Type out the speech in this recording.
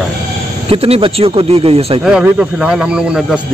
कितनी बच्चियों को दी गई है साइकिल? अभी तो फिलहाल हम लोगों ने 10।